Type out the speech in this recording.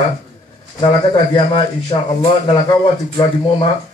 Nala ka taa diyama, inshallah, nala ka waati kula di mɔ ma.